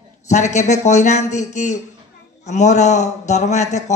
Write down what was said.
Sir କେବେ କହିନାହାନ୍ତି କି ମୋର ଦରମା ଏତେ।